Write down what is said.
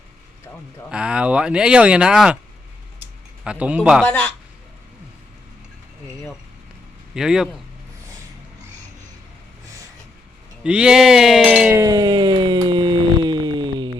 Kaon, kaon. Ah, wa ni ayaw yan na ah. Atumba. Tumba na. Yayop. Yo yo. Yay!